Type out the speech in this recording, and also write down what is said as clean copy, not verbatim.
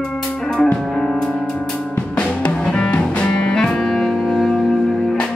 (no speech)